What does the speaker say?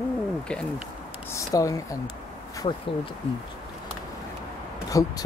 Ooh, getting stung and prickled and poked